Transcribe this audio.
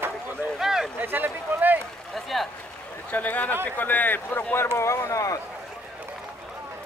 Échale, Picolé. Gracias. Échale ganas, Picolé. Puro cuervo, vámonos.